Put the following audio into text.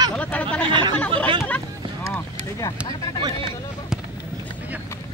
हाँ, ठीक है।